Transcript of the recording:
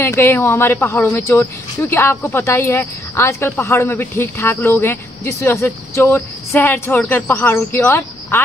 गए हो हमारे पहाड़ों में चोर, क्योंकि आपको पता ही है आजकल पहाड़ों में भी ठीक ठाक लोग हैं, जिस वजह से चोर शहर छोड़कर पहाड़ों की ओर आ।